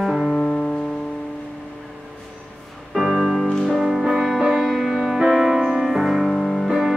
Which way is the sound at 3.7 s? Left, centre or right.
Centre.